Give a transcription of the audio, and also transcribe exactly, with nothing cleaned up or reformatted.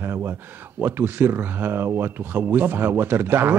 و- وتثيرها وتخوفها طبعا. وتردعها.